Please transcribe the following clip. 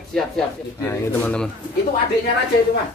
Siap, siap, siap. Nah, ini teman-teman. Itu adiknya Raja itu, Mas.